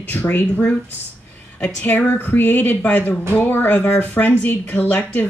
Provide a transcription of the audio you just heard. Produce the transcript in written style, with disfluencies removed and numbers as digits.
Trade routes, a terror created by the roar of our frenzied collective.